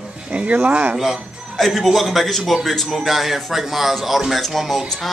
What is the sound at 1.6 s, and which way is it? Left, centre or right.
A man's voice, centre.